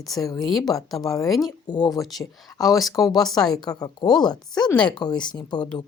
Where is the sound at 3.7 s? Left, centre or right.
Centre.